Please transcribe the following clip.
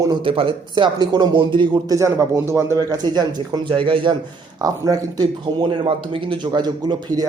হতে পারে। সে আপনি কোনো মন্দিরে ঘুরতে যান বা বন্ধুবান্ধবের কাছেই যান, যে কোনো জায়গায় যান, আপনার কিন্তু এই ভ্রমণের মাধ্যমে কিন্তু যোগাযোগগুলো ফিরে।